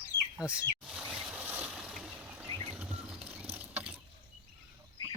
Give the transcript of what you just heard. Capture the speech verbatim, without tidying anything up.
আছে।